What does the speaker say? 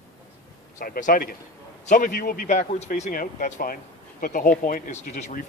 Side by side again. Some of you will be backwards facing out, that's fine. But the whole point is to just